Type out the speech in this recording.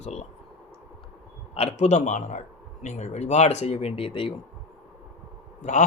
சொல்லலாம். அற்புதமான நாள். நீங்கள் வழிபாடு செய்ய வேண்டிய தெய்வம்.